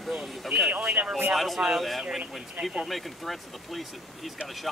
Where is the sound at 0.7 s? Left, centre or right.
Right.